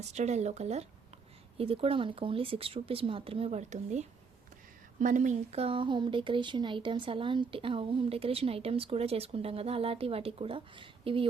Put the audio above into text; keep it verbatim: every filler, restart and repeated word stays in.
Mustard yellow colour. ఇది కూడా మనకి only six rupees మాత్రమే పడుతుంది. మనం ఇంకా home decoration items, అలాంటి home decoration items కూడా చేసుకుంటాం కదా, అలాంటి వాటికి కూడా ఇవి.